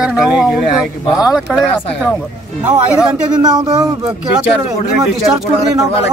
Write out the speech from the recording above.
ನಾವು ಭಾಳ ಕಳೆ ಹತ್ತಿತ್ರ ಅವಂಗ. ನಾವು 5 ಗಂಟೆದಿಂದ ಒಂದು ಕೇಳತ್ತೀವಿ, ನಿಮ್ಮ ಡಿಸ್ಚಾರ್ಜ್ ಕೊಡ್ರಿ, ನಾವು.